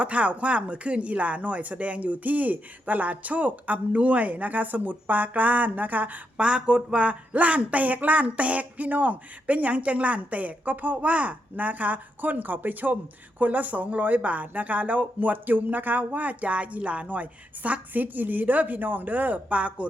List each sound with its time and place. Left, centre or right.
0.0 s speech: right
6.3 s speech: right